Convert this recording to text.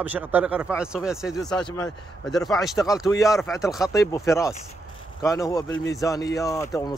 شيخ الطريقة رفاعي الصوفية السيد يوسف هاشم رفاعي، اشتغلت وياه رفعت الخطيب وفراس، كان هو بالميزانيات.